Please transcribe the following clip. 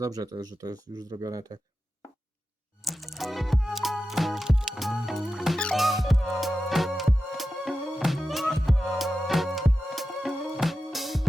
Dobrze to jest, że to jest już zrobione tak.